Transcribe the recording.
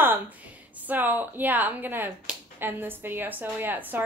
So yeah, I'm gonna end this video. So yeah, sorry.